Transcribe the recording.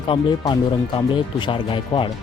Kamble, Pandurang Kamble, Tushar Gaikwad.